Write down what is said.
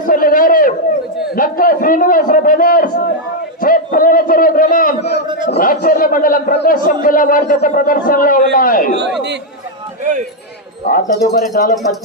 గారు, నక్క శ్రీనివాస బ్రదర్స్, పుల్లల గ్రామం, రాచర్ల మండలం, ప్రకాశం జిల్లా వారి జత ప్రదర్శనలో ఉన్నాయి. ఆ తదుపరి డ్రాలో.